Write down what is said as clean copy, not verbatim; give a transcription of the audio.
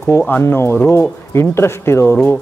ಅನ್ನೋರು, ಇಂಟ್ರೆಸ್ಟ್ ಇರೋರು.